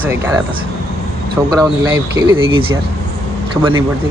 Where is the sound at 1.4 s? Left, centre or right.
Centre.